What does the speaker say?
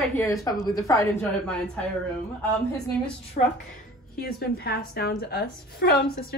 Right here is probably the pride and joy of my entire room. His name is Truck. He has been passed down to us from Sister.